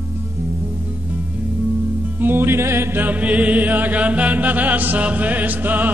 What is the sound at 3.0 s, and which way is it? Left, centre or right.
Chant, right.